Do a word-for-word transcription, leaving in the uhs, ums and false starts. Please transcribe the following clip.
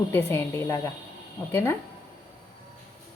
కుట్టేసేయండి ఇలాగా, ఓకేనా.